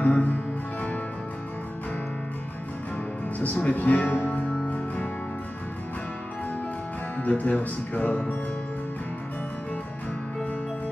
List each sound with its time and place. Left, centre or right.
0.0 s music: left
3.3 s speech: left
7.2 s speech: left